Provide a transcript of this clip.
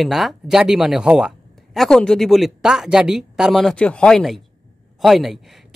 না, জাডি মানে হওয়া। এখন যদি বলি তা জাডি, তার মানে হচ্ছে হয় নাই, হয় নাই।